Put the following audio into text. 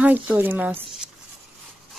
入っております。